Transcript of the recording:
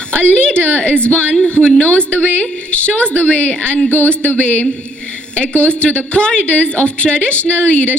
A leader is one who knows the way, shows the way, and goes the way. Echoes through the corridors of traditional leadership.